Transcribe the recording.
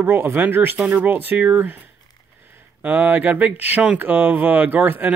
Avengers Thunderbolts here. I got a big chunk of Garth.